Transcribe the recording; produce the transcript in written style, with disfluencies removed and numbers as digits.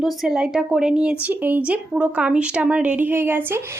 সেলাইটা করে নিয়েছি। এই যে পুরো কামিজটা আমার রেডি হয়ে গেছে।